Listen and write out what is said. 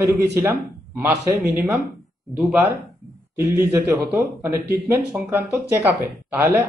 রুগী ছিলাম, মাসে মিনিমাম দুবার দিল্লি যেতে হতো, মানে ট্রিটমেন্ট সংক্রান্ত চেক আপে। তাহলে।